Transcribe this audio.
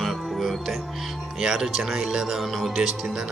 ಹೋಗುತ್ತೆ. ಯಾರು ಜನ ಇಲ್ಲದ ಅನ್ನೋ ಉದ್ದೇಶದಿಂದ.